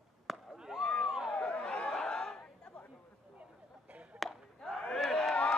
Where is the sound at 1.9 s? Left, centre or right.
Centre.